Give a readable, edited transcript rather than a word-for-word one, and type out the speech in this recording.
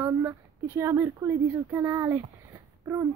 Che c'era mercoledì sul canale. Pronti?